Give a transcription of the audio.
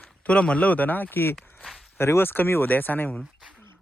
तुला म्हणलं होतं ना की रिवर्स कमी होऊ द्यायचा नाही म्हणून.